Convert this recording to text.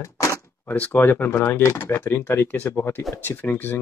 और इसको आज अपन बनाएंगे एक बेहतरीन तरीके से, बहुत ही अच्छी फिनिशिंग।